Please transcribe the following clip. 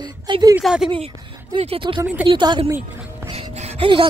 Aiutatemi, dovete assolutamente aiutarmi. Aiutatemi.